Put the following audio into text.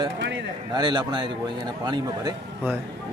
नारियल अपना है जेको ईअं पाणी में भरे।